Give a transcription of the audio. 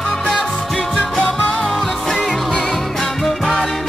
The best teacher, come on and see me. I'm the